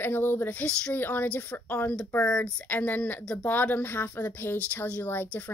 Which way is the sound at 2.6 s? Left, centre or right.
Left.